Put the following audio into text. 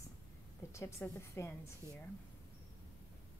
The tips of the fins here.